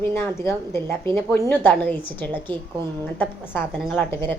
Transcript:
പിന്നെ അധികം ഇതില്ല. പിന്നെ പൊന്നു ഇതാണ് കഴിച്ചിട്ടുള്ളത്, കേക്കും അങ്ങനത്തെ സാധനങ്ങളാട്ട് ഇവരെ.